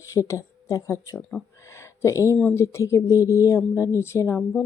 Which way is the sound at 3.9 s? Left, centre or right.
Left.